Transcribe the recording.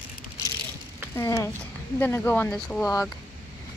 Alright, I'm gonna go on this log.